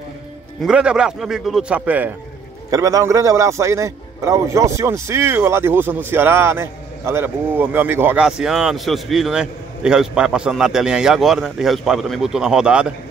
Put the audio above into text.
Um grande abraço, meu amigo Dudu de Sapé. Quero mandar um grande abraço aí, né? Para o Jocione Silva, lá de Russa, no Ceará, né? Galera boa, meu amigo Rogaciano, seus filhos, né? Tem Raio Paiva passando na telinha aí agora, né? Tem Raio Paiva também botou na rodada.